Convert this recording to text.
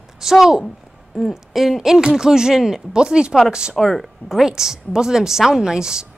So, in conclusion, both of these products are great. Both of them sound nice.